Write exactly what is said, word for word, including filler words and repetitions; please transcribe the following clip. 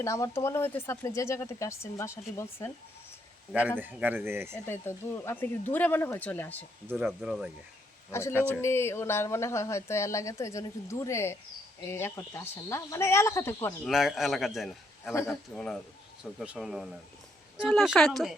আমার তো মনে হইতেছে আপনি যে জায়গা থেকে আসছেন, বাসাটি বলছেন, গাড়ি দিয়ে গাড়ি দিয়ে আইছি। এটাই তো দূর, আপনি কি দূরে মনে হয় চলে আসেন? দূরা দূরা জায়গা। আসলে উনি ওনার মনে হয় হয়তো এলাকা তো এই জন্য একটু দূরে এ, এ করতে আসেন না, মানে এলাকাতে করেন। না, এলাকার যায় না, এলাকার ওনার সরকার শোনা ওনার। এলাকায় তো।